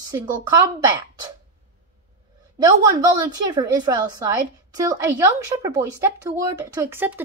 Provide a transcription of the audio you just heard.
Single combat. No one volunteered from Israel's side till a young shepherd boy stepped toward to accept the